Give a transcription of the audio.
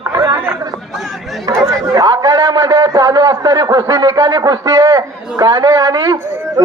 आखाड्यामध्ये चालू असणारी कुस्ती निकाली कुस्ती आहे. काने आणि.